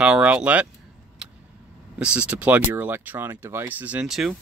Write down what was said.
Power outlet. This is to plug your electronic devices into.